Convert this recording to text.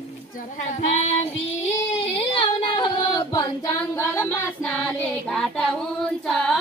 जथाभावी लाउन हो वन जङ्गल मास्नाले घाटा हुन्छ।